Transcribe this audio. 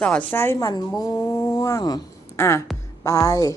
สอดไส้มันม่วง อ่ะ ไป